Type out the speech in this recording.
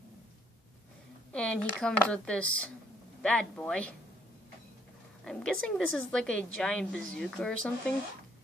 And he comes with this bad boy. I'm guessing this is like a giant bazooka or something.